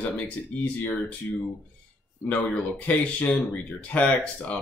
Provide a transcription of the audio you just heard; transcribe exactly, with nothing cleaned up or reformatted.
That makes it easier to know your location, read your text. Um,